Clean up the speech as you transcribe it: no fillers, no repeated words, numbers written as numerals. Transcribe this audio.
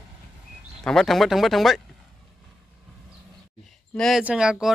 थांबाय थांबाय थांबाय थांबाय। नै जोंहा।